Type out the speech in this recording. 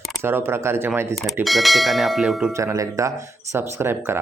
सर्व प्रकारच्या माहितीसाठी प्रत्येकाने आपले यूट्यूब चॅनल एकदा सबस्क्राईब करा.